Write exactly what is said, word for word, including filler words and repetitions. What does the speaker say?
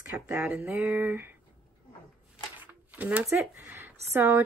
Kept that in there. And that's it. So.